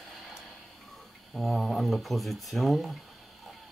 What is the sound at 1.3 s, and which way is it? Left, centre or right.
Speech, centre.